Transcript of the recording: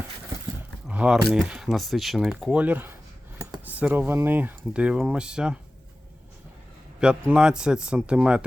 Гарний насичений колір сировини. Дивимося. 15 см.